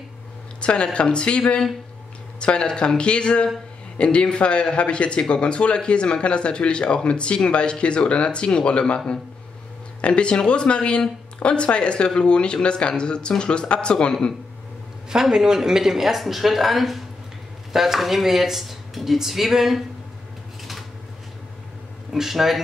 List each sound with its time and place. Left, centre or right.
0.6 s speech: left
15.0 s speech: centre
22.1 s speech: centre